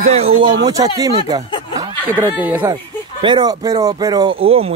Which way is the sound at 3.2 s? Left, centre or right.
Centre.